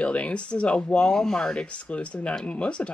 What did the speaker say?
Building. This is a Walmart exclusive. Now, most of the